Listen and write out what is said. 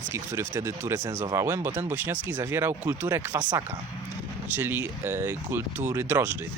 Który wtedy tu recenzowałem, bo ten bośniacki zawierał kulturę kwasaka, czyli kultury drożdży.